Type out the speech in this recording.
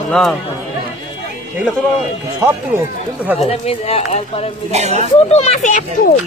এগুলো তোলো, সব তুলো, তুলতে থাকো। ছোট মাছ একটু।